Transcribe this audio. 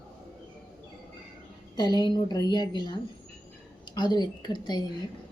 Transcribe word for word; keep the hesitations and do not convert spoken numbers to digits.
ತಲೆ ಇನ್ನೂ ಡ್ರೈ ಆಗಿಲ್ಲ, ಆದರೂ ಎತ್ಕಟ್ತಾಯಿದ್ದೀನಿ.